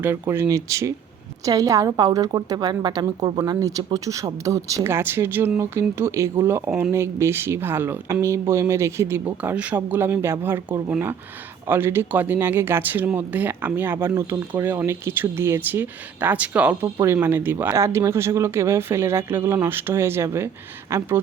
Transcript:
করে নিচ্ছি। চাইলে আরও পাউডার করতে পারেন, বাট আমি করব না, নিচে প্রচুর শব্দ হচ্ছে। গাছের জন্য কিন্তু এগুলো অনেক বেশি ভালো। আমি বয়মে রেখে দিব, কারণ সবগুলো আমি ব্যবহার করব না। অলরেডি কদিন আগে গাছের মধ্যে আমি আবার নতুন করে অনেক কিছু দিয়েছি, তা আজকে অল্প পরিমাণে দিব। আর ডিমের খোসাগুলোকে এভাবে ফেলে রাখলে এগুলো নষ্ট হয়ে যাবে। আমি